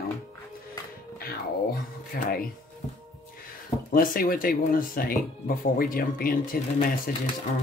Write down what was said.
Ow, okay. Let's see what they want to say before we jump into the messages on.